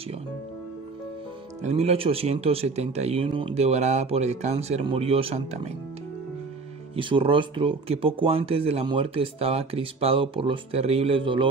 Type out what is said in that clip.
En 1871, devorada por el cáncer, murió santamente. Y su rostro, que poco antes de la muerte estaba crispado por los terribles dolores,